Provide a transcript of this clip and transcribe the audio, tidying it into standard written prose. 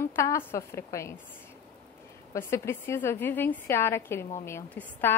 Aumentar a sua frequência. Você precisa vivenciar aquele momento, estar.